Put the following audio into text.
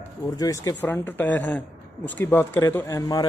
और जो इसके फ्रंट टायर हैं उसकी बात करें तो MRF।